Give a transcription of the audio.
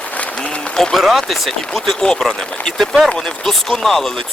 Обиратися і бути обраними. І тепер вони вдосконалили.